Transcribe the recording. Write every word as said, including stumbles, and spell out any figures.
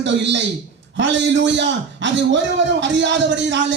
இல்லை. ஹல்லேலூயா. அதை ஒருவரும் அறியாதபடியினாலே.